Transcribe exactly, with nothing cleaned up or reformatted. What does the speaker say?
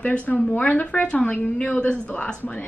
There's no more in the fridge. I'm like, no, this is the last one.